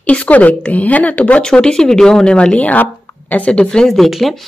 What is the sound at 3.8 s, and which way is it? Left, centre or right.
Speech, centre.